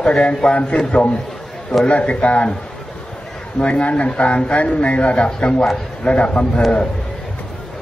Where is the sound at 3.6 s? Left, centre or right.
Left.